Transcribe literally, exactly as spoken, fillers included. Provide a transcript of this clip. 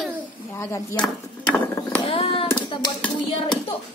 Ya, gantian. Ya, kita buat puyer itu.